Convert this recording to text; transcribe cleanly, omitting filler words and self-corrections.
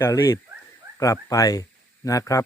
จะรีบ กลับไปนะครับ